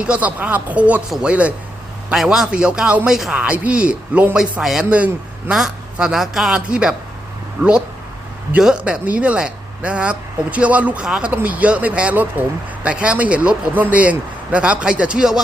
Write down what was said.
ก็สภาพโคตรสวยเลย แต่ว่า499ไม่ขายพี่ลงไป100,000นะสถานการณ์ที่แบบ รถ เยอะแบบนี้เนี่ยแหละนะครับ ผมเชื่อว่าลูกค้าก็ต้องมีเยอะไม่แพ้รถผม แต่แค่ไม่เห็นรถผมนั่นเองนะครับ ใครจะเชื่อว่า